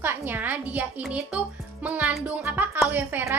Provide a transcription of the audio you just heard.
Sukanya dia ini tuh mengandung aloe vera.